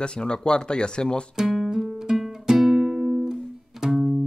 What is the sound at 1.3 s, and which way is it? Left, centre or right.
Music, centre.